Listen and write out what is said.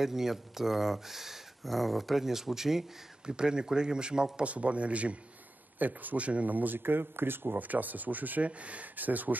В предния случай, при предния колеги имаше малко по-свободен режим. Ето, слушане на музика, Криско в час се слушаше, се слуша.